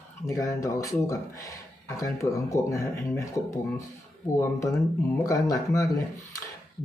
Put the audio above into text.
ในการต่อสู้กับ อาการปวดของกบนะฮะเห็นไหมกบผมบวมตอนนั้นอาการหนักมากเลย